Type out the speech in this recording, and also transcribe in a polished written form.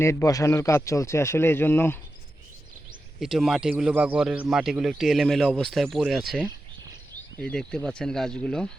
Net বসানোর কাজ চলছে। আসলে এই জন্য একটু মাটিগুলো বা ঘরের মাটিগুলো একটু এলোমেলো অবস্থায় পড়ে আছে। এই দেখতে পাচ্ছেন গাছগুলো।